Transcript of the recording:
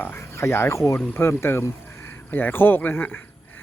ขยายโคนเพิ่มเติม ขยายโคกนะฮะ